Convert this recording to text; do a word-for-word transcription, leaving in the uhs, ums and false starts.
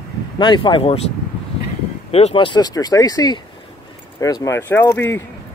ninety-five horse. Here's my sister Stacy. There's my Shelby.